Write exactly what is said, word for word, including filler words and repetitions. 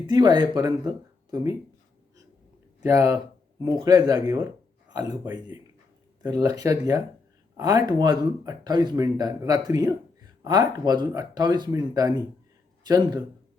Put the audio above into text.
किती वाजेपर्यंत तुम्ही त्या मोकळ्या जागेवर आलं पाहिजे? तर लक्षात घ्या, आठ वाजून अठ्ठावीस मिनिटां रात्री हं, आठ वाजून अठ्ठावीस मिनिटांनी चंद्र.